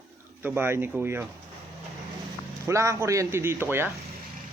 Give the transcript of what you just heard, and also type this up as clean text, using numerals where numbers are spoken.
Ito bahay ni Kuya. Wala kang kuryente dito, Kuya?